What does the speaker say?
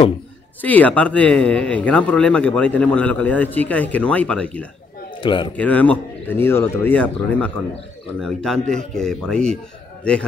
Sí, aparte, el gran problema que por ahí tenemos en las localidades chicas es que no hay para alquilar. Claro. Que no hemos tenido el otro día problemas con habitantes que por ahí dejan.